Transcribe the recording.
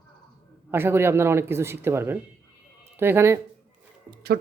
আশা করি আপনারা অনেক কিছু শিখতে পারবেন। তো এখানে ছোট্ট।